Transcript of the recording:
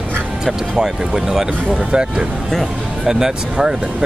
Kept it quiet. They wouldn't let him perfect it. Yeah. And that's part of it.